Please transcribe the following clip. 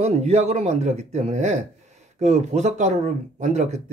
유약으로 만들었기 때문에 그 보석가루를 만들었기